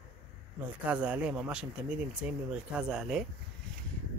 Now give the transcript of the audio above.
מרכז העלה, ממש הם תמיד נמצאים במרכז העלה.